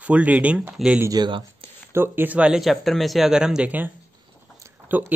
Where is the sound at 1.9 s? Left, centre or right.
Right.